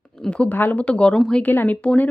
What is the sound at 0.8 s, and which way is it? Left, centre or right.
Speech, centre.